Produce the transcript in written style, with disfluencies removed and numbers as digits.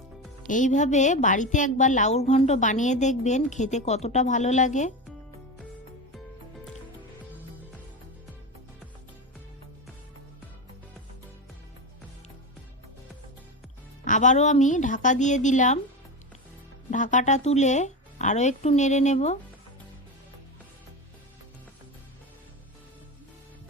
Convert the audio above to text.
এইভাবে বাড়িতে একবার লাউর ঘন্ট বানিয়ে দেখবেন খেতে কতটা ভালো লাগে। আবারও আমি ঢাকা দিয়ে দিলাম। ঢাকাটা তুলে আরও একটু নেড়ে নেব।